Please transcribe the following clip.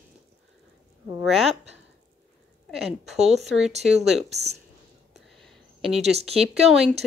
Wrap and pull through 2 loops. And you just keep going till